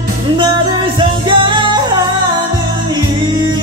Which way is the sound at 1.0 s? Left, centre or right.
Centre.